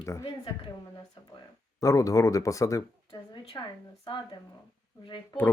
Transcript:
Він закрив мене собою. Народ городи посадив. Це звичайно, садимо. Вже й.